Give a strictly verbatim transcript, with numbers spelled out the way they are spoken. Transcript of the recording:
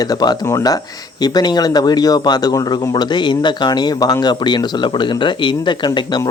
இதை பார்த்தோம்னா, இப்போ நீங்கள் இந்த வீடியோவை பார்த்து கொண்டிருக்கும் பொழுது இந்த காணியை வாங்க அப்படி என்று சொல்லப்படுகின்ற இந்த கண்டெக்ட் நம்பர்.